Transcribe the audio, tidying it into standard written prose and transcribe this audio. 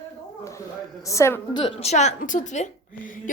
Dur şu an tut bir.